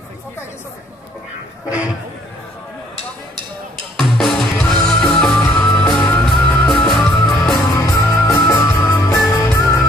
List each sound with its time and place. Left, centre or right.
3.9 s music: centre
7.6 s music: left